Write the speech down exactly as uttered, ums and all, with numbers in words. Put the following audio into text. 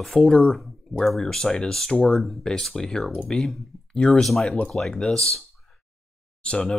Folder, wherever your site is stored, basically here it will be. Yours might look like this. So notice